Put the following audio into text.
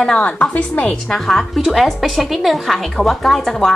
นอน Office Mate นะคะ B2S ไปเช็คนิดนึงค่ะ เห็นเขาว่าใกล้จะวา